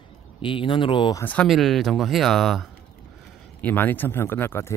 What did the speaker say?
이 인원으로 한 3일 정도 해야 이 12,000평 끝날 것 같아요.